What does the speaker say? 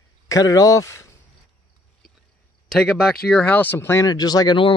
Cut it off, take it back to your house and plant it just like a normal.